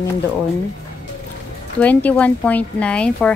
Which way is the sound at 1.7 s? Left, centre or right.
Centre.